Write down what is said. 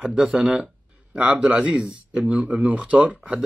حدثنا عبد العزيز ابن مختار.